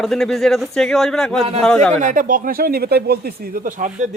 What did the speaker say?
12 দিনে বীজ এটা তো চেকেও আসবে না, ধরাও যাবে না। এটা বকনা হিসেবে নিবে, তাই বলতেছি যে তো সার দিয়ে।